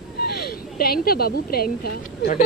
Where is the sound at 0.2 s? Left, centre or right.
Left.